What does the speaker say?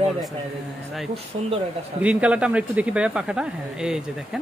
খুব সুন্দর একটা গ্রিন কালারটা আমরা একটু দেখি ভাইয়া পাখাটা। হ্যাঁ, এই যে দেখেন।